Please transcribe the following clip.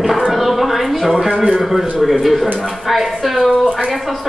We're a little behind me. So what kind of yoga poses are we gonna do right now? All right, so I guess I'll start.